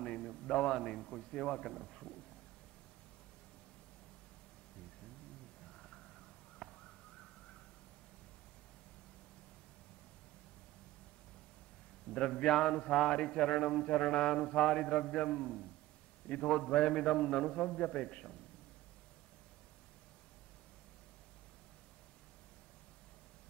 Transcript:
નહીં, દવા નહીં, કોઈ સેવા કરનાર શું? દ્રવ્યાનુસારી ચરણમ ચરણાનુસારી દ્રવ્યમ ઇથો દ્વયમિદમ નનુ સવ્યપેક્ષમ.